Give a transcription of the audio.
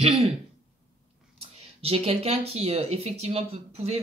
J'ai quelqu'un qui, effectivement, pouvait